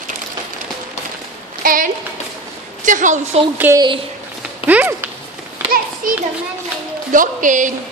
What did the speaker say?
And Jianhao is so gay. Let's see the man menu. You're gay.